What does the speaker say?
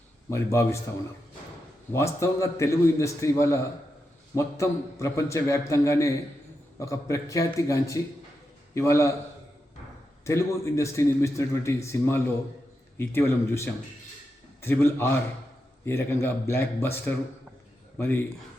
మరి భావిస్తూ ఉన్నారు. వాస్తవంగా తెలుగు ఇండస్ట్రీ ఇవాళ మొత్తం ప్రపంచవ్యాప్తంగానే ఒక ప్రఖ్యాతిగాంచి ఇవాళ తెలుగు ఇండస్ట్రీ నిర్మిస్తున్నటువంటి సినిమాల్లో ఇటీవల చూసాం RRR ఏ రకంగా బ్లాక్ బస్టర్ మరి.